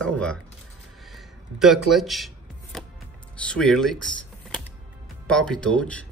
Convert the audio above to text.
Salvar. Ducklett, Swirlix, Palpitoad.